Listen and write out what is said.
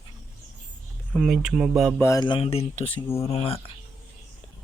Pero medyo mababa lang din to siguro nga.